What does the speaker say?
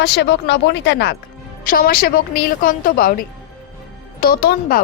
সমাজসেবক নবনীতা নাগ, সমাজসেবক নীলকান্ত বাউরি, তোতন।